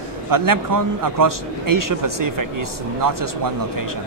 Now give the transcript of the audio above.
But Nepcon across Asia Pacific is not just one location.